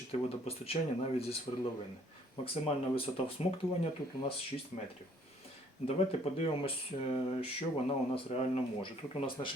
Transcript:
Водопостачання навіть зі свердловини. Максимальна висота всмоктування тут у нас 6 метрів. Давайте подивимось, що вона у нас реально може. Тут у нас на